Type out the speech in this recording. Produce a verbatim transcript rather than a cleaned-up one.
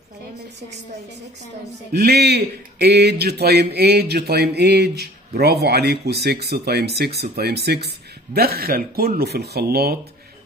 هنعمل six times six times six. ليه؟ Age time age time age. برافو عليكم، six time six time six. دخل كله في الخلاط.